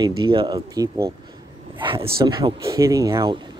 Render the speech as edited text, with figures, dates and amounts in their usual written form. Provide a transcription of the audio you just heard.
Idea of people somehow kitting out